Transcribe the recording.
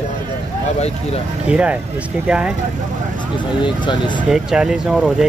हाँ भाई खीरा। खीरा है। इसके क्या है? इसके सही 1.40। 1.40 और हो जाएगी।